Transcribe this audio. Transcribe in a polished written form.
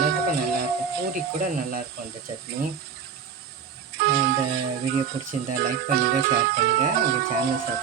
எல்லாத்துக்கும் நல்லாயிருக்கும். பூரி கூட நல்லாயிருக்கும் அந்த சட்னி. இந்த வீடியோ பிடிச்சிருந்தா லைக் பண்ணுங்கள், ஷேர் பண்ணுங்கள், எங்கள் சேனல்.